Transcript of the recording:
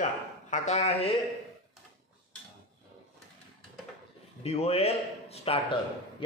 हा काय आहे? DOL starter.